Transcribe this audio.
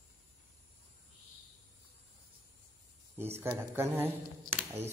ये इसका ढक्कन है।